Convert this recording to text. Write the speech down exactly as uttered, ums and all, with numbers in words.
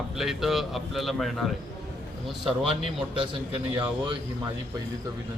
आपल्या इथं आपल्याला मिळणार आहे. त्यामुळे सर्वांनी मोठ्या संख्येने यावं ही माझी पहिली तर विनंती.